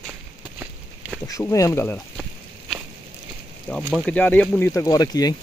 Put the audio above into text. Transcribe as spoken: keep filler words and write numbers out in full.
Tá chovendo, galera. Tem uma banca de areia bonita agora aqui, hein?